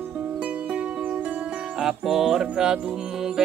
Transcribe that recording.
A porta do mundo.